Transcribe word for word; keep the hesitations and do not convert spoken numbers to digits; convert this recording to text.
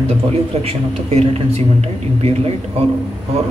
The volume fraction of the ferrite and cementite in pearlite or, or.